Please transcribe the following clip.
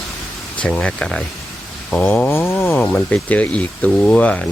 ชะงักอะไร อ๋อ มันไปเจออีกตัว